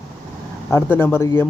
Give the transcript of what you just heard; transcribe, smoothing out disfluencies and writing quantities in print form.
അടുത്ത നമ്പർ.